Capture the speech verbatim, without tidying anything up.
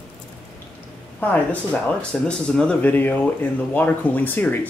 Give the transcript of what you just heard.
Hi, this is Alex, and this is another video in the water cooling series.